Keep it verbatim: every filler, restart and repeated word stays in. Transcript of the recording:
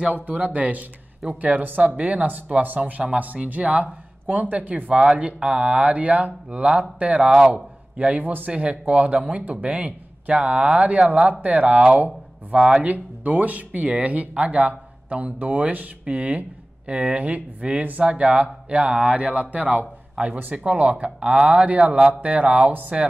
E a altura dez. Eu quero saber, na situação, chamar assim de A, quanto equivale a área lateral. E aí você recorda muito bem que a área lateral vale dois pi R H. Então, dois pi R vezes H é a área lateral. Aí você coloca, a área lateral será